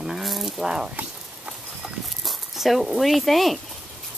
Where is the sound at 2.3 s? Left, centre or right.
Centre.